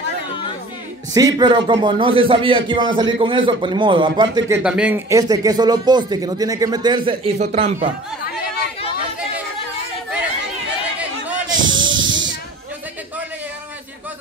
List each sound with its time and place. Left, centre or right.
1.1 s speech: centre
4.6 s speech: centre; by 7.9 s right
11.5 s snake: centre